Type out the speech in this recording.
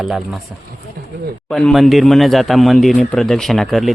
लाल मासा. पण मंदिर म्हणे जाता मंदिरनी प्रदक्षिणा करली.